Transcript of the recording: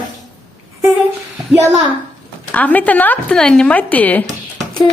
Yalan. Ahmet'e ne yaptın annem hadi.